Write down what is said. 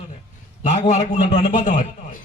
నాకు వాళ్ళకు ఉన్నటువంటి అనుబంధం అది.